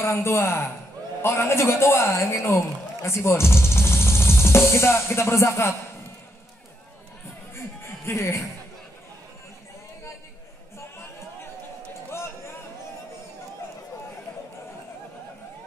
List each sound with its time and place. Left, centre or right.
0.0 s a man's voice: left
7.5 s music: left